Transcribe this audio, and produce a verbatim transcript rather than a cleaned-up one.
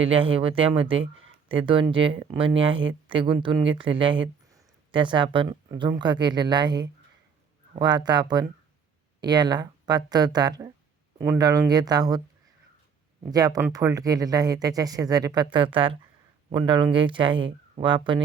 आहे व त्यामध्ये ते दोन जे मणी आहेत ते गुंतवून घेतलेले आहेत. त्याचा आपण झुमका केलेला आहे व आता आपण याला पातळ तार गुंडाळून घेत आहोत. जे आपण फोल्ड केलेलं आहे त्याच्या शेजारी पातळ तार गुंडाळून घ्यायचे आहे व आपण.